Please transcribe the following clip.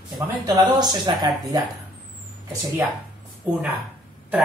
De momento la 2 es la candidata, que sería una.